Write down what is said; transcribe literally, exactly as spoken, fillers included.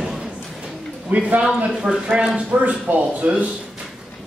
We found that for transverse pulses,